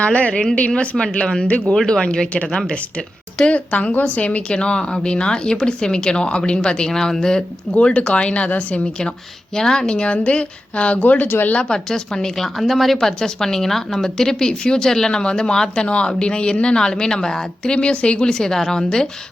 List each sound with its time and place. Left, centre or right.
0.0 s a woman's voice: left
1.5 s speech: left
1.9 s a woman's voice: left
3.7 s a woman's voice: left; by 7.8 s centre
7.8 s a woman's voice: left
9.6 s a woman's voice: centre
9.9 s speech: left
11.3 s speech: left
11.7 s a woman's voice: centre
12.5 s a woman's voice: centre
17.7 s a woman's voice: left
18.3 s a woman's voice: centre